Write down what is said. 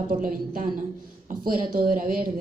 Por la ventana. Afuera todo era verde.